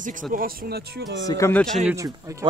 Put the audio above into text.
Explorations nature. C'est comme notre chaîne YouTube.